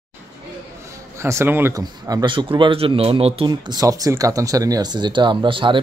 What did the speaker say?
আসসালামু আলাইকুম। আমরা শুক্রবারের জন্য নতুন সফট সিল্ক কাতান শাড়ি নিয়ে আসছি, যেটা আমরা সাড়ে